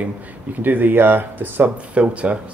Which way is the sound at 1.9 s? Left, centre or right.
Right.